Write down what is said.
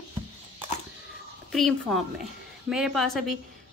Cream form में। मेरे पास अभी।